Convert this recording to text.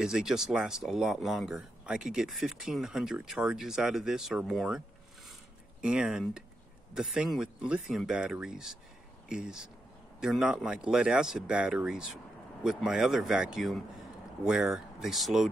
Is they just last a lot longer. I could get 1,500 charges out of this or more. And the thing with lithium batteries is they're not like lead acid batteries with my other vacuum where they slow